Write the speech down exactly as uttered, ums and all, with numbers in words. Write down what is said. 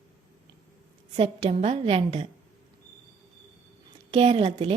September രണ്ട്. കേരളത്തിലെ.